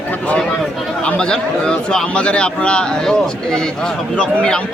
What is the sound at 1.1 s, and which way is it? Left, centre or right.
Speech, centre.